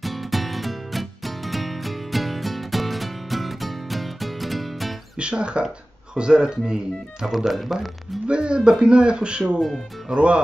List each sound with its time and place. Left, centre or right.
0.0 s music: centre
5.2 s speech: right
7.2 s speech: centre
8.3 s speech: right